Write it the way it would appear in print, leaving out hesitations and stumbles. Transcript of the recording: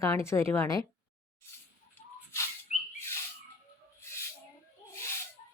കാണിച്ചു തരുവാണേ.